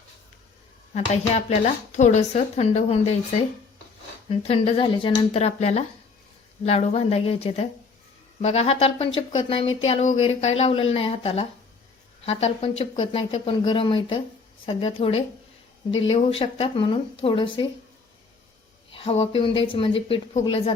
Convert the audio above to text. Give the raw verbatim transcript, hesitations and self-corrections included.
आता हे आपल्याला थोडंसं थंड होऊन द्यायचं आहे आणि थंड झाल्याच्या नंतर आपल्याला लाडू बांधा घ्यायचे. तर बघा, हाताला पण चिपकत नाही. मी तेल वगैरे काही लावलेलं नाही हाताला, हाताला पण चिपकत नाही तर पण गरम आहे. तर सध्या थोडे ढिले होऊ शकतात, म्हणून थोडेसे हवा पिऊन द्यायची, म्हणजे पीठ फुगलं जातं.